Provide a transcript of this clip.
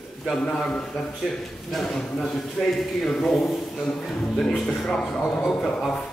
Dan na, dat ik zeg, na de tweede keer rond, dan is de grap er ook wel af.